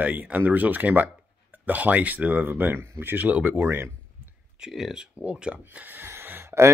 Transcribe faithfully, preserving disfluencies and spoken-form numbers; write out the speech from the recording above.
And the results came back the highest they've ever been, which is a little bit worrying. Cheers, water.